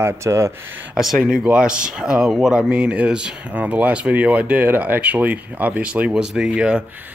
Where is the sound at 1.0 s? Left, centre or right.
Centre.